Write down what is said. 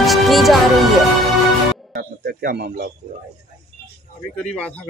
की जा रही है। आत्महत्या क्या मामला पूरा है? अभी करीब आधा।